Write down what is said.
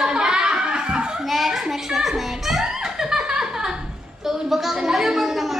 Next, next, next, next. Baka kung ano naman.